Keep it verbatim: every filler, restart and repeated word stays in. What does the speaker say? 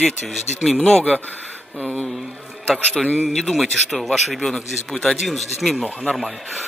Дети, с детьми много, так что не думайте, что ваш ребенок здесь будет один, с детьми много, нормально.